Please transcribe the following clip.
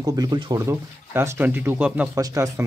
को बिल्कुल छोड़ दो, टास्क 22 को अपना फर्स्ट टास्क।